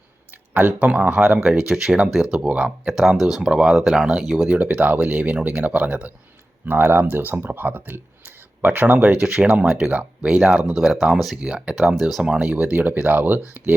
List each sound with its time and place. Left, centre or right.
0.5 s speech: centre
12.5 s speech: centre